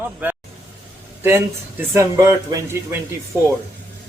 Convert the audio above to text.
10th December 2024.